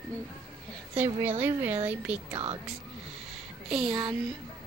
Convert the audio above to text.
They're really, really big dogs. And